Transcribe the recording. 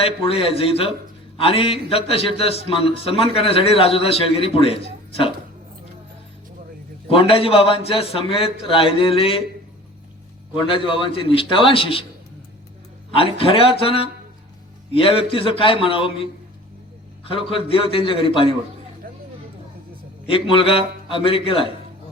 पुढे यायचं इथं आणि दत्ता शेठचा सन्मान करण्यासाठी राजूदा शेळगेरी पुढे यायचे. चला, कोंडाजी बाबांच्या समेत राहिलेले कोंडाजी बाबांचे निष्ठावान शिष्य आणि खऱ्या अर्थानं या व्यक्तीचं काय म्हणावं मी, खरोखर देव त्यांच्या घरी पाणी भरतोय. एक मुलगा अमेरिकेला आहे.